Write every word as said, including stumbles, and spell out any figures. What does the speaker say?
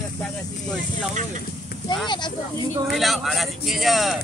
Silau. Silau, alah sikit je.